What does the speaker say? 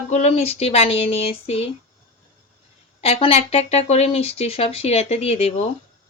সবগুলো মিষ্টি বানিয়ে নিয়েছি। এখন একটা একটা করে মিষ্টি সব শিরাতে দিয়ে দেব।